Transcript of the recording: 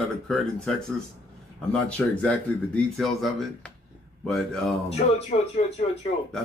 That occurred in Texas. I'm not sure exactly the details of it, but True, true, true, true, true.